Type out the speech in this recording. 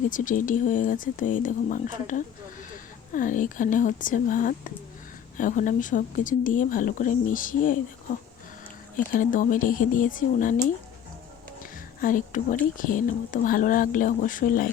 কিছু রেডি হয়ে গেছে। তো এই দেখো মাংসটা, আর এখানে হচ্ছে ভাত। এখন আমি সব কিছু দিয়ে ভালো করে মিশিয়ে দেখো এখানে দমে রেখে দিয়েছি উনানেই, আর একটু পরেই খেয়ে নেবো। তো ভালো লাগলে অবশ্যই লাইক।